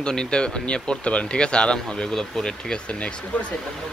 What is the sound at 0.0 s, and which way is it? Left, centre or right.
Speech, centre.